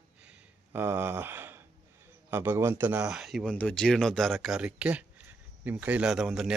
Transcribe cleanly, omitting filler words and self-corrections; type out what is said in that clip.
ಆ ಭಗವಂತನ ಈ ಒಂದು ಜೀರ್ಣೋದ್ಧಾರ ಕಾರ್ಯಕ್ಕೆ ನಿಮ್ಮ ಕೈಲಾದ ಒಂದು.